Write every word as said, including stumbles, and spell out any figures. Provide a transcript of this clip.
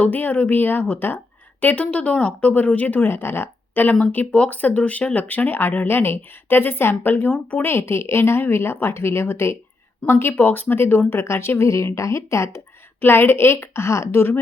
Saudi अरेबियाला होता. तेथून तो दोन ऑक्टोबर रोजी धुळ्यात आला. त्याला मंकी पॉक्स सदृश लक्षणे आढळल्याने त्याचे सॅम्पल घेऊन पुणे येथे एन I व्हीला पाठविले होते. मंकी पॉक्समध्ये दोन प्रकारचे व्हेरियंट आहेत. त्यात क्लाइड एक हा दुर्मिळ.